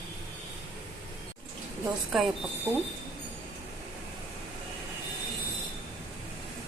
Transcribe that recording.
దోసకాయ పప్పు.